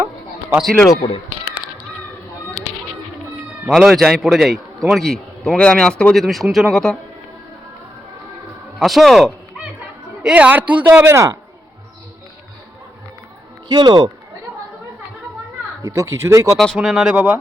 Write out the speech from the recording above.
পাঁচিলের ওপরে। ভালো হয়েছে, আমি পড়ে যাই। তোমার কি? তোমাকে আমি আসতে বলছি, তুমি শুনছো না কথা? আসো। এ আর তুলতে হবে না। কি হলো? এ তো কিছুতেই কথা শোনে না রে বাবা।